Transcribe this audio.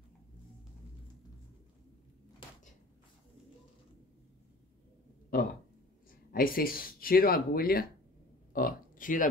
Ó, aí vocês tiram a agulha, ó, tira a